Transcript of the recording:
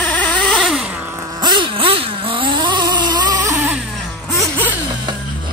(no speech)